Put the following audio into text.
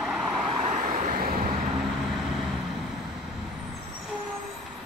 (no speech)